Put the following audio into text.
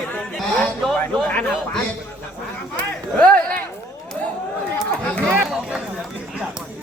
8 7 เฮ้ย